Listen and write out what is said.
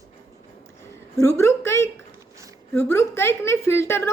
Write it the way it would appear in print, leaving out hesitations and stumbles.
રૂબરૂ કંઈક નહીં, ફિલ્ટરનો.